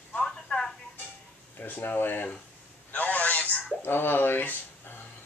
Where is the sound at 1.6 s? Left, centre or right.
Left.